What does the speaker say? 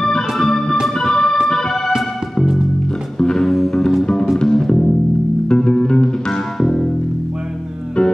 When.